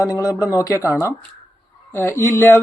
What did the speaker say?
നിങ്ങൾ ഇവിടെ നോക്കിയാൽ കാണാം, ഈ